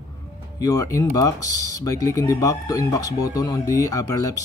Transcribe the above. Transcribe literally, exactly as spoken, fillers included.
your inbox by clicking the back to inbox button on the upper left.